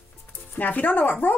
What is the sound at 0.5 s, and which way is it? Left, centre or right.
Speech, left.